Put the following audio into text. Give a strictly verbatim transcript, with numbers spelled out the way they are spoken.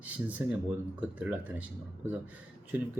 신성의 모든 것들을 나타내신 거로. 그래서 주님께.